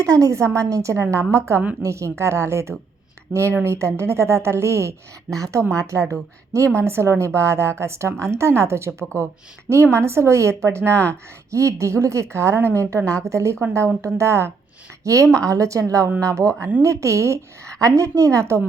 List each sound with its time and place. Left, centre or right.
0.0 s speech: right